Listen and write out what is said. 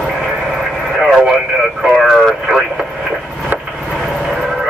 Tower 1 to car 3.